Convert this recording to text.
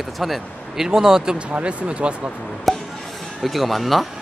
1000엔. 일본어 좀 잘했으면 좋았을 것 같은데. 여기가 맞나?